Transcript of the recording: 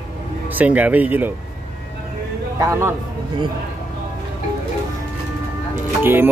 Sing gawe iki lho. Canon. Iki.